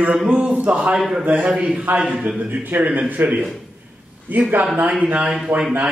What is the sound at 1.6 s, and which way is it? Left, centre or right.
Speech, right.